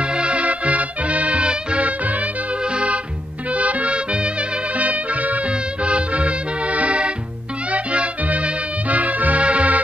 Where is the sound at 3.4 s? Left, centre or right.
Right.